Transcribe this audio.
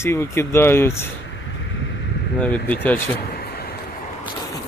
Всі викидають, навіть дитячі.